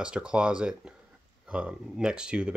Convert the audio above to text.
Master closet next to the